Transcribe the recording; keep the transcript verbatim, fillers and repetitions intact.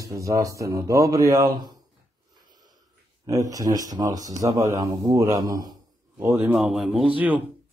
Zdravstveno dobri, ali eto, nešto malo se zabavljamo, guramo. Ovdje imamo emulziju.